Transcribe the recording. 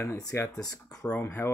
And it's got this chrome